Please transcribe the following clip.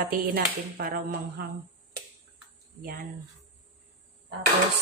Hatiin natin para umanghang. Yan. Tapos,